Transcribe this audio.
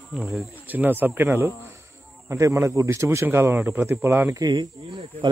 చిన్న sub canal అంటే మనకు డిస్ట్రిబ్యూషన్ కావాలన్నట్టు ప్రతి పొలానికి.